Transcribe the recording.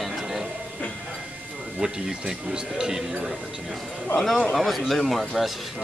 Today. What do you think was the key to your effort tonight? You know, I was a little more aggressive.